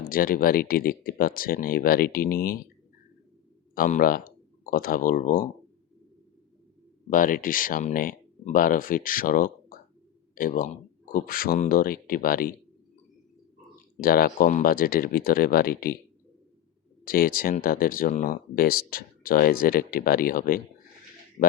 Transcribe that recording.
Luxury বাড়িটি দেখতে পাচ্ছেন, এই বাড়িটি নিয়ে আমরা কথা বলবো। বাড়িটির সামনে 12 ফিট সড়ক এবং খুব সুন্দর একটি বাড়ি। যারা কম বাজেটের ভিতরে বাড়িটি চেয়েছেন তাদের জন্য বেস্ট চয়েসের একটি বাড়ি হবে।